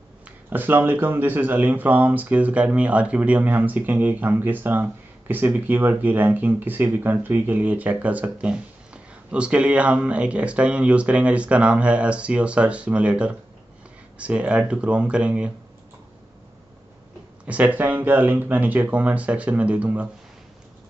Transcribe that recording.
अस्सलाम वालेकुम, this is Aleem from Skills Academy। आज की वीडियो में हम सीखेंगे कि हम किस तरह किसी भी कीवर्ड की रैंकिंग किसी भी कंट्री के लिए चेक कर सकते हैं। उसके लिए हम एक एक्सटेंशन यूज़ करेंगे जिसका नाम है SEO search simulator. इसे ऐड टू क्रोम करेंगे। इस एक्सटेंशन का लिंक मैं नीचे कमेंट सेक्शन में दे दूँगा।